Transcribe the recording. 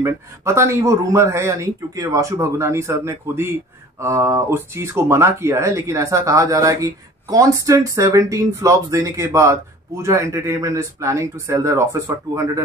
पता नहीं वो रूमर है या नहीं, क्योंकि वाशु भगनानी सर ने खुद ही उस चीज को मना किया है, लेकिन ऐसा कहा जा रहा है कि कांस्टेंट 17 फ्लॉप्स देने के बाद Pooja Entertainment is planning to sell their office for 200।